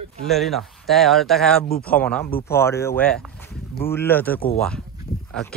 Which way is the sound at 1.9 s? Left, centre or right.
Centre.